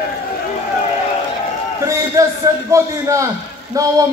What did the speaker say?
30 godina na ovom